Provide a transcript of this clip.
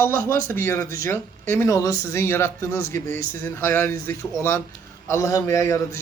Allah varsa bir yaratıcı, emin olun sizin yarattığınız gibi, sizin hayalinizdeki olan Allah'ın veya yaratıcı.